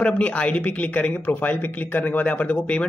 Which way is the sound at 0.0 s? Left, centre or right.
Left.